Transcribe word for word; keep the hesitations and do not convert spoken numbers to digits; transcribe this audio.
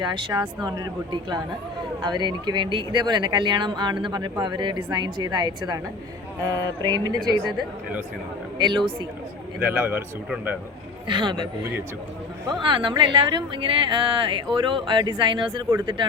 ഷാസ് എന്ന് പറഞ്ഞൊരു ബുട്ടീക്കിലാണ്. അവരെനിക്ക് വേണ്ടി ഇതേപോലെ തന്നെ കല്യാണം ആണെന്ന് പറഞ്ഞപ്പോൾ അവർ ഡിസൈൻ ചെയ്ത് അയച്ചതാണ്. ആ, പ്രേമിന്റെ ചെയ്തത് L O C. L O C. ഇതെല്ലാം വേറെ സ്യൂട്ട് ഉണ്ടായിരുന്നു, ഊരി വെച്ചു. അപ്പോൾ ആ നമ്മളെല്ലാവരും ഇങ്ങനെ ആ, ഓരോ ഡിസൈനേഴ്സിന് കൊടുത്തിട്ടാണ്.